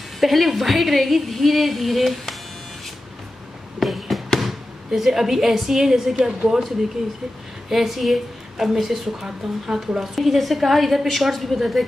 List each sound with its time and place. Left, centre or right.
0.2 s a woman's voice: centre
3.8 s a sound: centre
4.4 s speech: centre
6.4 s speech: centre
7.7 s a woman's voice: centre